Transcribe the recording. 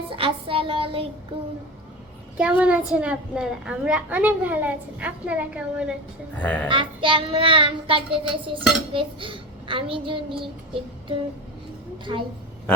আসসালামু আলাইকুম। কেমন আছেন আপনারা? আমরা অনেক ভালো আছেন, আপনারা কেমন আছেন? হ্যাঁ। আজকে আমরা আম কাটতে যাচ্ছি। আমি যদি একটু খাই।